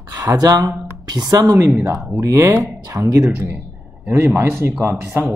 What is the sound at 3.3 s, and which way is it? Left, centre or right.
A man's voice, right.